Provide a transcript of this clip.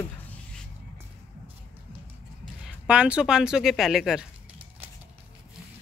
500 500 के पहले कर।